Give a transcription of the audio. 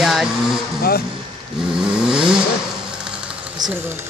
God. Huh? He's gonna go.